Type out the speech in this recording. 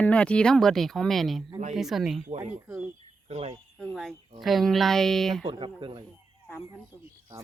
เนื้อที่ทั้งเบิดนี่ของแม่นี่ ในส่วนนี้ อันนี้เครื่อง เครื่องไร เครื่องไร เครื่องไร่ จักต้นครับเครื่องไร 3,000 ต้น